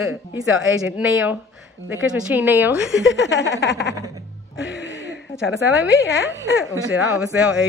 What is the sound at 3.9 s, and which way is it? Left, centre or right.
Music, centre.